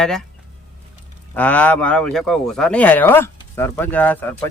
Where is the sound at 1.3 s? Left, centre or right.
Centre.